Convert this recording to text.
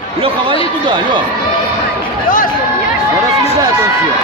Леха, вали туда, Лех. Да раскидает он всех.